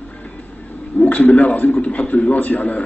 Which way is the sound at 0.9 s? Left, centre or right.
Left.